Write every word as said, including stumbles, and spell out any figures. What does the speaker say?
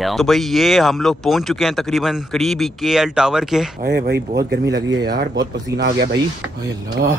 तो भाई ये हम लोग पहुंच चुके हैं तकरीबन करीब ही के एल टावर के। अरे भाई बहुत गर्मी लगी है यार, बहुत पसीना आ गया भाई। अरे अल्लाह।